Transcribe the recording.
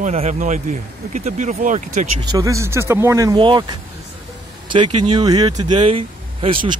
I have no idea. Look at the beautiful architecture. So this is just a morning walk taking you here today. Jesus.